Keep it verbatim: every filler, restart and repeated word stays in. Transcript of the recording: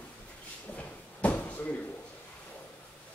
すぐにこう。